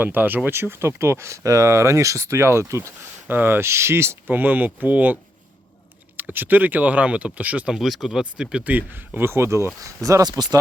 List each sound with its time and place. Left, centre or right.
0.0 s speech: right
3.2 s speech: right
3.7 s speech: right
4.4 s speech: right
6.1 s speech: right
7.7 s speech: centre
8.2 s speech: centre
8.7 s speech: right
9.8 s speech: right